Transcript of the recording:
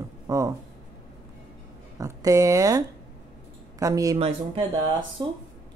Ó. Até caminhei mais um pedaço.